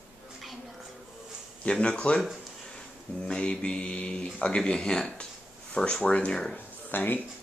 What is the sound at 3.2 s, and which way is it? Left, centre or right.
Speech, centre.